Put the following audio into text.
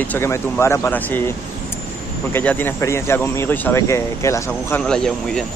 Dicho que me tumbara para así, porque ya tiene experiencia conmigo y sabe que las agujas no las llevo muy bien.